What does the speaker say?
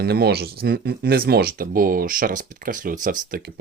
Не зможете, бо, ще раз підкреслюю, це все-таки.